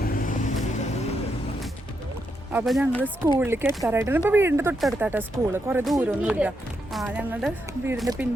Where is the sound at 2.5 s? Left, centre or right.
Centre.